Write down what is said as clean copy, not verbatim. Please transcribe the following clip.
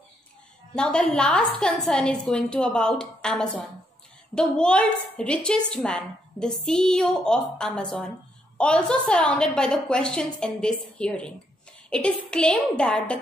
Now the last concern is going to about Amazon. The world's richest man, the CEO of Amazon, also surrounded by the questions in this hearing. It is claimed that the